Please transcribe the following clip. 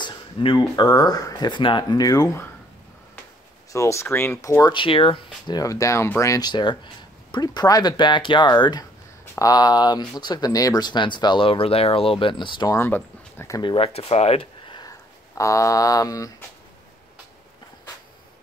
Newer, if not new. It's a little screen porch here. You have a down branch there. Pretty private backyard. Looks like the neighbor's fence fell over there a little bit in the storm, but that can be rectified.